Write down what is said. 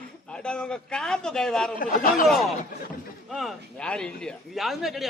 அட, உங்க காம்பு கை வேற. ஐயோ. யாரும் இல்லையா? இங்க யாருமே கிடையாது.